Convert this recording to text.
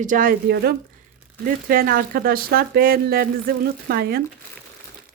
Rica ediyorum. Lütfen arkadaşlar, beğenilerinizi unutmayın.